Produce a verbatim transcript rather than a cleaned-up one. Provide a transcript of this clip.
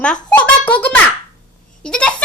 호박 고구마! 이제 됐어!